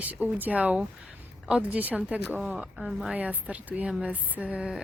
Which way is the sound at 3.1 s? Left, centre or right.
Right.